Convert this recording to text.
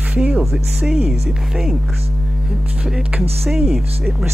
Feels, it sees, it thinks, it conceives, it